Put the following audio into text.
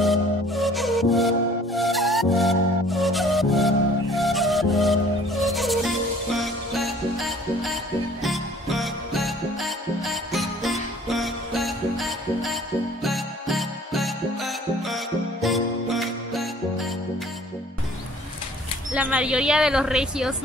La mayoría de los regios.